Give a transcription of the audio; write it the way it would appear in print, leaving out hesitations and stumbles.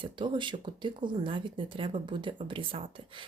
Того, що кутикулу навіть не треба буде обрізати.